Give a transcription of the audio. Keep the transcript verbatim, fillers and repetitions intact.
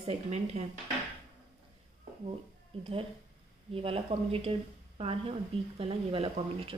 Segment है वो इधर ये वाला कम्यूटेटर बार है और बी वाला ये वाला कम्यूटेटर।